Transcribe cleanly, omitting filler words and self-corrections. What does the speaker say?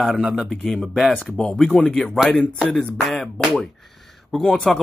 And I love the game of basketball. We're going to get right into this bad boy. We're going to talk